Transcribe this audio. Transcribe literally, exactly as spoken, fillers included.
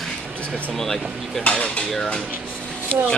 Just get someone like you could hire for year on. Well.